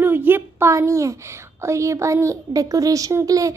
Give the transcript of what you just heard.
ये पानी है और ये पानी डेकोरेशन के लिए।